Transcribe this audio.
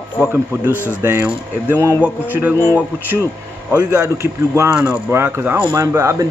fucking producers down. If they want to work with you, they're gonna work with you. All you gotta do keep your grind up, bro. Cause I don't remember, I've been.